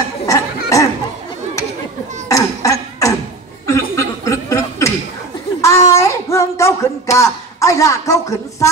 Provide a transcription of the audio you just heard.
Ái Hương cáu khửn cả, ái Lạ cáu khửn